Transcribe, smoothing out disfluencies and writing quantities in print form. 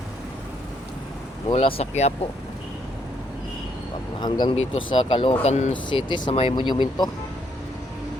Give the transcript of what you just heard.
Mula sa Quiapo hanggang dito sa Caloocan City sa may monumento.